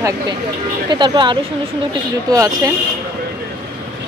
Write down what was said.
থাকবে। ওকে, তারপর আরও সুন্দর সুন্দর কিছু জুতো আছে।